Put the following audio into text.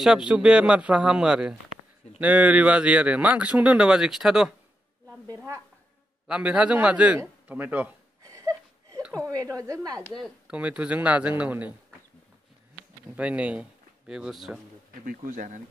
फिसा फिसौ बेमारफ्रा हामो आरो। नै ओरै बाजै आरो मा ओंख्रि संदों होनदों बाजै खिथाद'। लामबेरहा। लामबेरहाजों माजों? टमेट'। टमेट'जों नाजों। टमेट'जों नाजोंनो हनै। ओमफ्राय नै बे बुस्थु। बेखौ जानानै।